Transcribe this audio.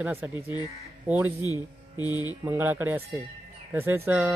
साठीची ओढ जी ती मंगळाकडे असते. तसेच.